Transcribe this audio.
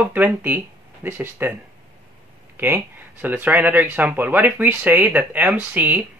Of 20, this is 10. Okay, so let's try another example. What if we say that MC